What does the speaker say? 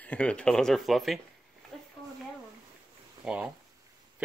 The pillows are fluffy? They fall down. Well,